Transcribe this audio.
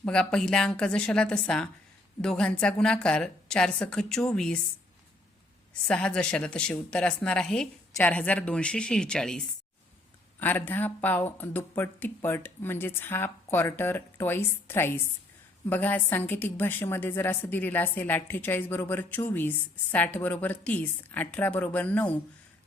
बघा, पहिला अंक जशाला तसा, दोघांचा गुणाकार, 4 सख 24, 6 जशाला तसे. उत्तर असणार आहे 4246. अर्धा, पाव, दुप्पट, तिप्पट म्हणजेच half, quarter, twice, thrice. बघा, सांकेतिक भाषेमध्ये जर असं दिलेलं असेल, 48 बरोबर 24, 60 बरोबर 30, 18 बरोबर 9.